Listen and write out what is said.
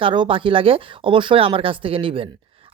কারো পাখি লাগে অবশ্যই আমার কাছ থেকে নেবেন।